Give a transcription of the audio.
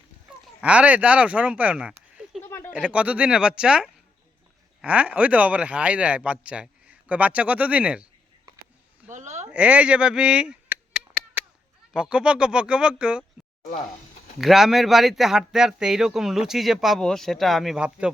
আরে দাঁড়াও, শরম পাও না। এটা কতদিনের বাচ্চা? হ্যাঁ, ওই তো আবার হাই রে বাচ্চা। কই বাচ্চা কতদিনের? বলো। এই যে বাবি, পক্ক পক্ক পক্ক পক্ক। গ্রামের বাড়িতে হাঁটতে হাঁটতে এইরকম লুচি যে পাবো সেটা আমি ভাবতেও।